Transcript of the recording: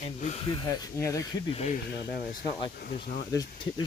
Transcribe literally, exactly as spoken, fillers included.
And we could have, you know, there could be bears in Alabama. It's not like there's not. There's there's.